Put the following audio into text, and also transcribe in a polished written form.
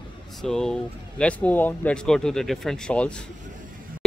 So let's move on. Let's go to the different stalls.